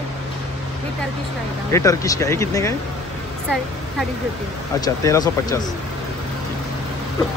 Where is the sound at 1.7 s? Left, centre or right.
Centre.